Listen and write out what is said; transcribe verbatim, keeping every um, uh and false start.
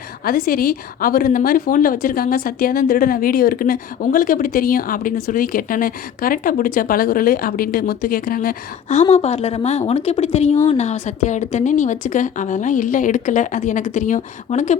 அது சரி, அவர் இந்த மாதிரி ஃபோனில் வச்சுருக்காங்க, சத்யா தான் திருடன வீடியோ இருக்குன்னு உங்களுக்கு எப்படி தெரியும் அப்படின்னு ஸ்ருதி கேட்டான்னு, கரெக்டாக பிடிச்ச பழகுரல் அப்படின்ட்டு முத்து கேட்குறாங்க. ஆமாம் பார்லரம்மா, உனக்கு எப்படி தெரியும்? நான் சத்யா எடுத்தேன்னு நீ வச்சுக்க, அதெல்லாம் இல்லை எடுக்கலை, அது எனக்கு தெரியும், உனக்கு.